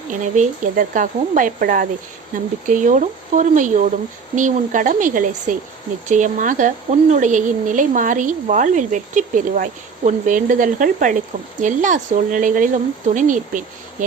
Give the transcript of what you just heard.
எனவே எதற்காகவும் பயப்படாதே. நம்பிக்கையோடும் பொறுமையோடும் நீ உன் கடமைகளை செய். நிச்சயமாக உன்னுடைய இந்நிலை மாறி வாழ்வில் வெற்றி பெறுவாய். உன் வேண்டுதல்கள் பழிக்கும். எல்லா சூழ்நிலைகளிலும் துணை நிற்பேன்.